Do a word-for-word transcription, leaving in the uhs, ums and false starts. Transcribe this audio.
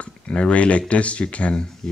An array like this you can